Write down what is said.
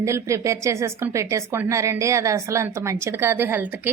Prepare చేసేసుకుని పెట్టేసుకుంటున్నారండి. అది అసలు అంత మంచిది కాదు హెల్త్కి.